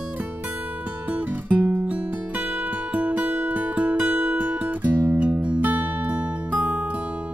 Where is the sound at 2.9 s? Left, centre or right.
Right.